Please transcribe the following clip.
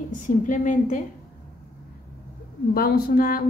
Simplemente vamos una